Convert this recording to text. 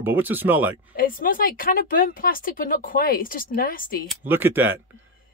What's it smell like? It smells like kind of burnt plastic, but not quite. It's just nasty. Look at that.